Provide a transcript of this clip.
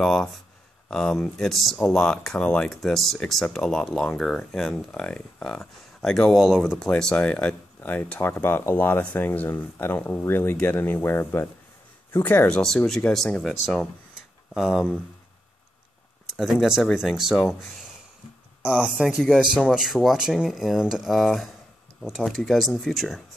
Off. It's a lot kind of like this, except a lot longer, and I go all over the place. I talk about a lot of things, and I don't really get anywhere, but who cares? I'll see what you guys think of it. So I think that's everything. So thank you guys so much for watching, and I'll talk to you guys in the future.